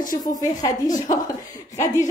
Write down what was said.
تشوفوا فيه خديجة. خديجة.